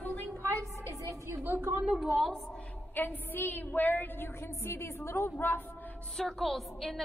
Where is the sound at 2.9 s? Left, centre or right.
Left.